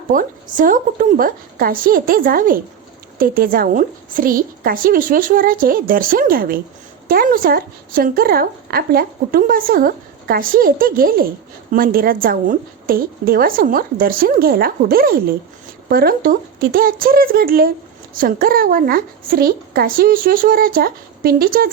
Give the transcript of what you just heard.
आपण सहकुटुंब काशी येथे जावे. तेथे जाऊन श्री काशी विश्वेश्वराचे दर्शन घ्यावे. त्यानुसार शंकरराव आपल्या कुटुंबासह काशी येथे गेले. मंदिरात जाऊन ते देवासमोर दर्शन घ्यायला उभे राहिले, परंतु तिथे आश्चर्यच घडले. शंकररावांना श्री काशी विश्वेश्वराच्या पिंडीच्या